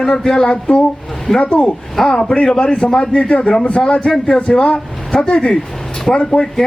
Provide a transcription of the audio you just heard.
ત્યાં લાગતું નહોતું. હા, આપણી રબારી સમાજની ત્યાં ધર્મશાળા છે ને, ત્યાં સેવા થતી હતી, પણ કોઈ.